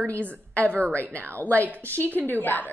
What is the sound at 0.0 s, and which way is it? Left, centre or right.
A woman's voice, left.